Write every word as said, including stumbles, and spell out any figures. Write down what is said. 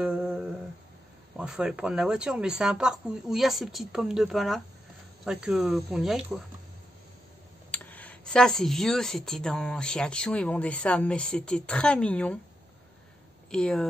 Euh, bon, il faut aller prendre la voiture, mais c'est un parc où, où il y a ces petites pommes de pin là. Faudrait que qu'on y aille, quoi. Ça, c'est vieux, c'était dans chez Action, ils vendaient ça, mais c'était très mignon. Et euh,